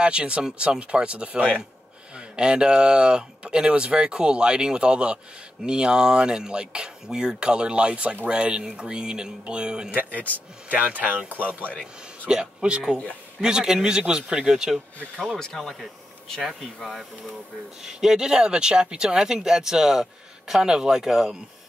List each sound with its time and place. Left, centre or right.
0.0 s speech: right
9.8 s a man's voice: right
12.3 s speech: centre
15.3 s speech: centre
17.8 s speech: centre